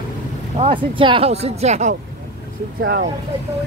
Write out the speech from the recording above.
Xin chào, xin chào, xin chào.